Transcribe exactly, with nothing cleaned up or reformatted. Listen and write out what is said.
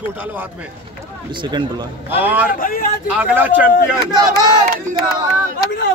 उठा लो हाथ में। सेकंड बोला। और अगला चैंपियन।